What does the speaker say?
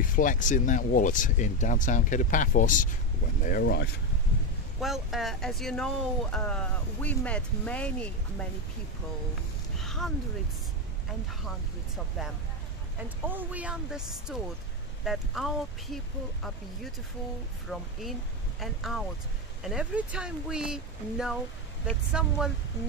Flexing that wallet in downtown Kato Paphos when they arrive. Well, as you know, we met many, many people, hundreds and hundreds of them. And all we understood that our people are beautiful from in and out. And every time we know that someone